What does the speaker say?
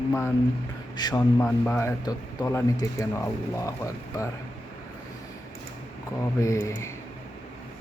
মান সম্মান বা এত তলানিতে কেন? আল্লাহু আকবার। কবে?